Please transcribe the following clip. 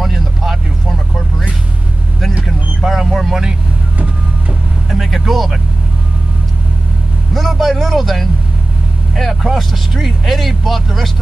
Money in the pot, you form a corporation. Then you can borrow more money and make a go of it. Little by little then, across the street, Eddie bought the rest